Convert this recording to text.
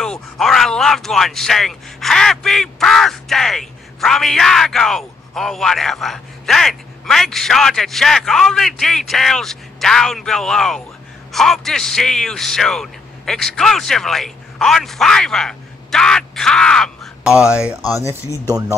Or a loved one saying, "Happy birthday from Iago," or whatever. Then make sure to check all the details down below. Hope to see you soon, exclusively on Fiverr.com. I honestly don't know.